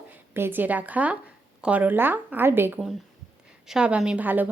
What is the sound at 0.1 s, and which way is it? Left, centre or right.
A woman's voice, right.